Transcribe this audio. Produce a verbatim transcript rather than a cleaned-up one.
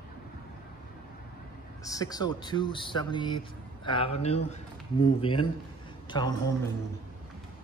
six oh two seventy-eighth Avenue, move in, townhome in.